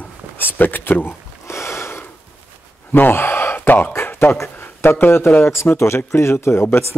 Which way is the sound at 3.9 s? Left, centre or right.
Left.